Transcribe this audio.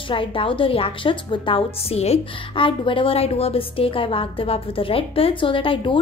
Write down the reactions without seeing, and whenever I do a mistake, I mark them up with a red pen so that I don't